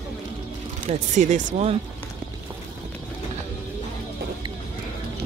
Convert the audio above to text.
Let's see this one.